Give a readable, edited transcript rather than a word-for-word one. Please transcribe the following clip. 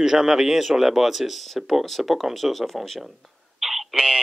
Jamais rien sur la bâtisse. C'est pas comme ça que ça fonctionne. Mais.